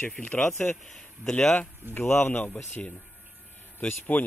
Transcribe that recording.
Фильтрация для главного бассейна. То есть поняли.